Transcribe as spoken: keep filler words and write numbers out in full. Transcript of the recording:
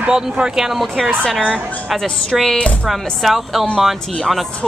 Baldwin Park Animal Care Center as a stray from South El Monte on October.